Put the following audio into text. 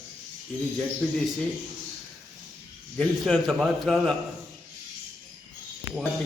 ఇది జెడ్పీటీసీ గెలిచినంత మాత్రాన వాటి.